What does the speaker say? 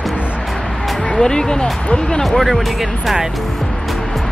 What are you gonna order when you get inside?